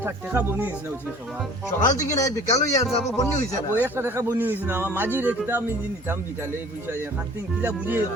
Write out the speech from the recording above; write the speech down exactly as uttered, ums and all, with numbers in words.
টাকা বনি হয়েছে না উচিত সবার। সকাল থেকে নাই, বিকাল হইয়া আর যাবো, বন্নি হইছে না। ওই একটা টাকা বনি হয়েছে না। আমার মাঝি রে কিতাব আমি নিতাম বিকালে পয়সা খান কিলা বুঝে।